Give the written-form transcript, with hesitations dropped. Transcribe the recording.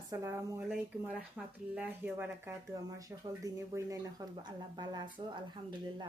আসসালামু আলাইকুম রহমতুল্লাহি বারাকাতু। আমার সকল দিনে বইনাইন অকল আল্লাহ বালা আছো? আলহামদুলিল্লাহ।